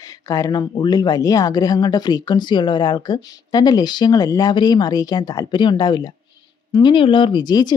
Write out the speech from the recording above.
കാരണം ഉള്ളിൽ വലിയ ആഗ്രഹങ്ങളുടെ ഫ്രീക്വൻസിയുള്ള ഒരാൾക്ക് തന്റെ ലക്ഷ്യങ്ങൾ എല്ലാവരെയും അറിയിക്കാൻ താല്പര്യം ഉണ്ടാവില്ല. ഇങ്ങനെയുള്ളവർ വിജയിച്ചു.